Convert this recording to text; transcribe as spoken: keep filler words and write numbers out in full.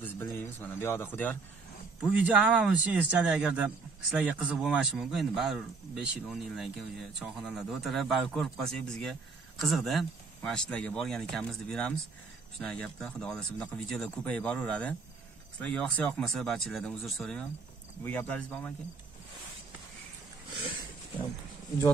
Biz bilmaymiz, mana bu yoqda Xudoyor. Bu video hammamiz uchun esdalik, agarda sizlarga qiziq bo'lmashi mumkin. Endi baribir besh yil, o'n yildan keyin o'sha choyxonalarda o'tirib, baribir ko'rib qolsak bizga qiziqda. Mana shularga borgan ekanmiz deb yuramiz. Shunaqa gaplar, xudo xohlasa bunaqa videolar ko'payib boraveradi. Sizlarga yoqsa yoqmasa barchalardan uzr so'rayman. Bu gaplaringiz bormi aka? Ijod.